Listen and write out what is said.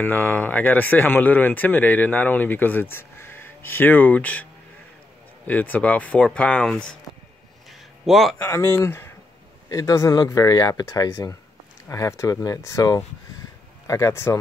And I gotta say, I'm a little intimidated, not only because it's huge, it's about 4 pounds. Well, I mean, it doesn't look very appetizing, I have to admit. So I got some.